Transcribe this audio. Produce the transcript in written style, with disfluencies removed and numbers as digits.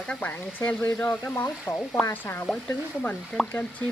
Các bạn xem video cái món khổ qua xào với trứng của mình trên kênh Chim.